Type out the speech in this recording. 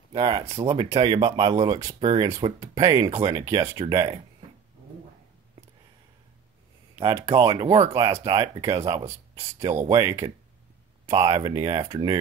All right, so let me tell you about my little experience with the pain clinic yesterday. I had to call into work last night because I was still awake at 5 in the afternoon.